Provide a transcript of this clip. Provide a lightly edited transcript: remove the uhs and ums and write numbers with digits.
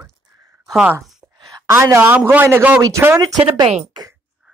Huh. I know, I'm going to go return it to the bank.